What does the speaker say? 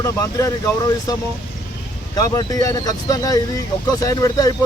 మంత్రి అని గౌరవిస్తాము. కాబట్టి ఆయన ఖచ్చితంగా ఇది ఒక్క సైన్ పెడితే అయిపోతుంది.